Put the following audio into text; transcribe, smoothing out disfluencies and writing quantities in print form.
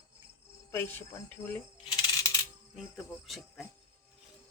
पैसे पण ठेवले. आणि इथं बघू शकताय.